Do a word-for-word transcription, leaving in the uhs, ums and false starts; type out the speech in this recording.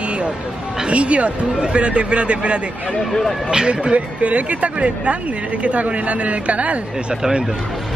Y yo, tú, espérate, espérate, espérate. Tú, tú eres el que está con el Lander, el que está con el Lander en el canal. Exactamente.